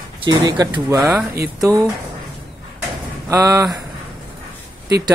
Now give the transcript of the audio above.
Ciri kedua itu tidak